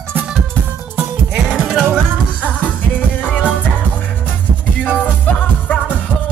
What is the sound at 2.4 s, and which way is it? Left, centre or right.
Music, left.